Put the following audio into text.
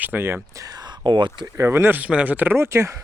Є. От. Вони ростуть в мене вже 3 роки.